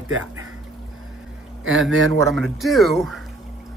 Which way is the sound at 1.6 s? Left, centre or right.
Right.